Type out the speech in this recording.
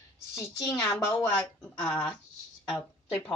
時間啊冇啊對。